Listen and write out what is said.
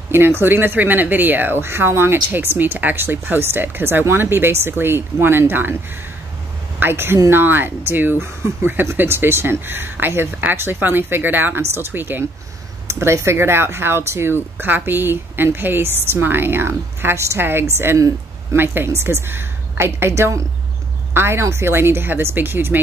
You know, including the 3-minute video, how long it takes me to actually post it, because I want to be basically one and done. I cannot do repetition. I have actually finally figured out, I'm still tweaking, but I figured out how to copy and paste my hashtags and my things, because I don't feel I need to have this big, huge